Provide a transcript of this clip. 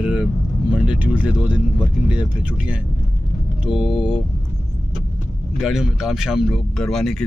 Monday Tuesday 2 दिन working day है, फिर छुट्टियाँ हैं, तो गाड़ियों में काम शाम लोग करवाने के।